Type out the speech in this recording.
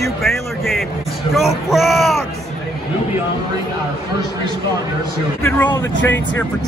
Baylor game. Go Frogs! We'll be honoring our first responders who have been rolling the chains here for